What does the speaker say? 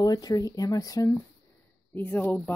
Poetry Emerson. These old